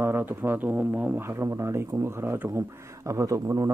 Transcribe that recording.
تفادوهم وهو محرم عليكم إخراجهم أفتؤمنون.